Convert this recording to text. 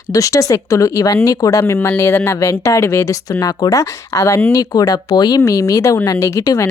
దుష్ట శక్తులు ఇవన్నీ కూడా మిమ్మల్ని ఏదన్నా వెంటాడి వేధిస్తున్నా కూడా అవన్నీ కూడా పోయి మీ మీద ఉన్న నెగిటివ్.